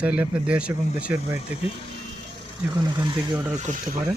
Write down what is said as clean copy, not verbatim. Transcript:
চাইলে আপনি দেশ এবং দেশের বাইরে থেকে যে কোনোখান থেকে অর্ডার করতে পারেন।